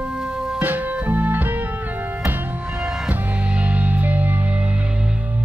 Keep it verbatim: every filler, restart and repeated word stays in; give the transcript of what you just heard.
(no speech)